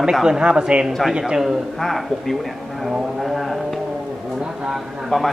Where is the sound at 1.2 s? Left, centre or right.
Centre.